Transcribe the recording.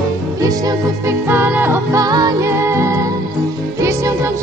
Pieśnią ku Twej chwale, o Panie, pieśnią tą.